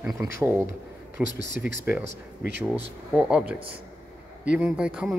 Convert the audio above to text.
and controlled through specific spells, rituals, or objects. Even by common